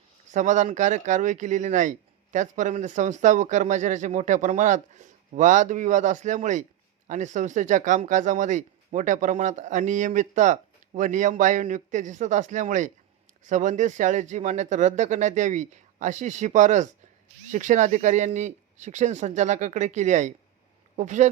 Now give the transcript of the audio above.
समाधानकारक कारवाई केलेली नाही. त्याचप्रमाणे संस्था व कर्मचाऱ्याचे मोठ्या प्रमाणात वादविवाद असल्यामुळे आणि संस्थेच्या कामकाजामध्ये मोठ्या प्रमाणात अनियमितता व नियमबाह्य नियुक्त्या दिसत असल्यामुळे संबंधित शाळेची मान्यता रद्द करण्यात यावी, अशी शिफारस शिक्षणाधिकारी यांनी शिक्षण संचालकाकडे केली आहे. उपोषण.